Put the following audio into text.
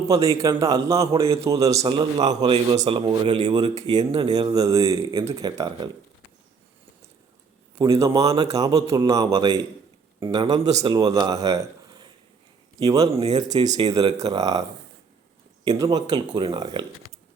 இருப்பதை கண்ட அல்லாஹுடைய தூதர் ஸல்லல்லாஹு அலைஹி வஸல்லம் அவர்கள் இவருக்கு என்ன நேர்ந்தது என்று கேட்டார்கள். புனிதமான காபத்துல்லா வரை நடந்து செல்வதாக இவர் நேர்ச்சை செய்திருக்கிறார் என்று மக்கள் கூறினார்கள்.